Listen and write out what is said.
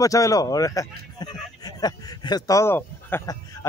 Chabelo. Es todo.